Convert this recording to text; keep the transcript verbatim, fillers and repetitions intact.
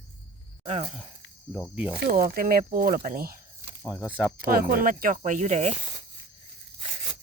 อ้าว ดอกเดียว คือออกแต่แม่ปูหรอปะนี้ อ้อยเขาซับ โอ้ยคนมาจอกไว้อยู่เด้